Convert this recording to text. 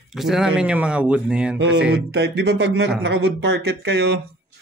Gusto namin yung mga wood na yan. Kasi, Oh, wood type. Di ba pag naka-wood parquet kayo,